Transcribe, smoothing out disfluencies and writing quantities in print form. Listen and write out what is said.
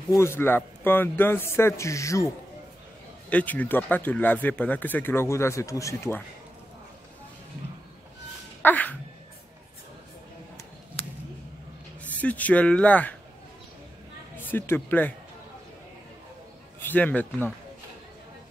Rose là pendant 7 jours. Et tu ne dois pas te laver pendant que cette culotte rose là se trouve sur toi. Ah! Si tu es là, s'il te plaît, viens maintenant.